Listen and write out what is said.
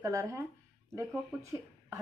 Colour है। देखो कुछ।